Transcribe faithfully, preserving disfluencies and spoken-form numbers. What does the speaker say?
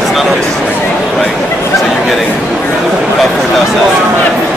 It's not always right? So you're getting about four thousand dollars a month.